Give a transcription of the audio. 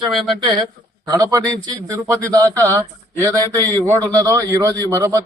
ఏంటంటే కడప నుంచి తిరుపతి దాకా ఏదైతే ఈ రోడ్ ఉన్నదో ఈ రోజు ఈ మరమ్మతు.